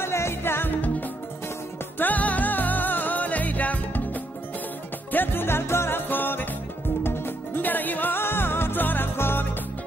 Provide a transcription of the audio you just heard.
Leydam to leydam teddungal torankoɓe mbeɗa yimo torankoɓe.